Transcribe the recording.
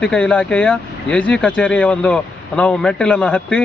ಆರ್ಥಿಕ ಇಲಾಖೆಯ AG ಕಚೇರಿಯ ಒಂದು ನಾವು ಮೆಟ್ಟಿಲನ್ನು ಹತ್ತಿ.